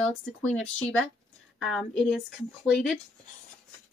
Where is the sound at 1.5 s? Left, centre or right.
Centre.